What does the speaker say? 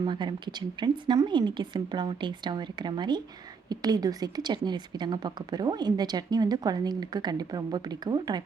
மகரம் kitchen friends, நம்ம இன்றைக்கி சிம்பிளாகவும் டேஸ்ட்டாகவும் இருக்கிற மாதிரி இட்லி தோசைக்கு சட்னி ரெசிபி தாங்க பார்க்க போகிறோம். இந்த சட்னி வந்து குழந்தைங்களுக்கு கண்டிப்பாக ரொம்ப பிடிக்கும். ட்ரை.